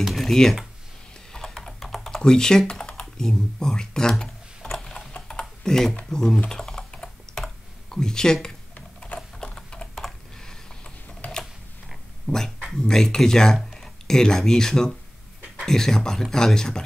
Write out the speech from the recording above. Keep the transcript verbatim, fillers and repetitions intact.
Librería QuickCheck, importa t punto QuickCheck. Bueno, veis que ya el aviso ese ha desaparecido.